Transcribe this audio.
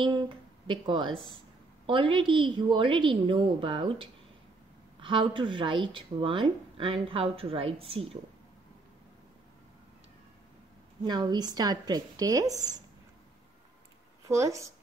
Because you already know about how to write 1 and how to write 0. Now we start practice. First,